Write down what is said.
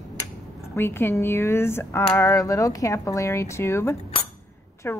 We can use our little capillary tube to